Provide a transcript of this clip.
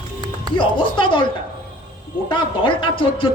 কি অবস্থা দলটা, গোটা দলটা চোর।